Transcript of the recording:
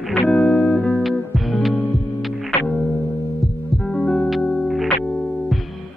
(no speech)